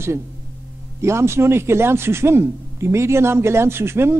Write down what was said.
Sind. Die haben es nur nicht gelernt zu schwimmen. Die Medien haben gelernt zu schwimmen.